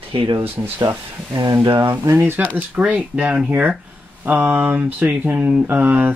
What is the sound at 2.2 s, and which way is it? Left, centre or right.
Speech, right.